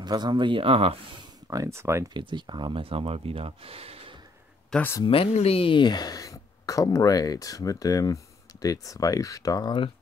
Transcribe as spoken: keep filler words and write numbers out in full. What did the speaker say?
Was haben wir hier? Aha, ein zweiundvierzig A Messer mal wieder. Das Manley Comrade mit dem D zwei Stahl.